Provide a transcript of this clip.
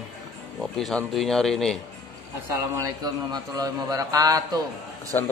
Ngopi santuinya hari ini. Assalamualaikum warahmatullahi wabarakatuh. Kesan.